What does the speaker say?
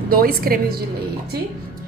Dois cremes de leite.